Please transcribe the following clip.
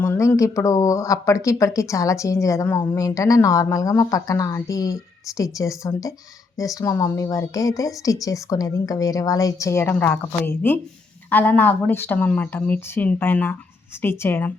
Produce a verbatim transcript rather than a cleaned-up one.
ముందు ఇంక ఇప్పుడు అప్పటికి ఇప్పటికి చాలా చేంజ్ కదా. మా మమ్మీ ఏంటంటే నార్మల్గా మా పక్కన ఆంటీ స్టిచ్ చేస్తుంటే జస్ట్ మా మమ్మీ వరకే అయితే స్టిచ్ చేసుకునేది, ఇంకా వేరే వాళ్ళవి చేయడం రాకపోయేది. అలా నాకు కూడా ఇష్టం అనమాట మిషన్ పైన స్టిచ్ చేయడం.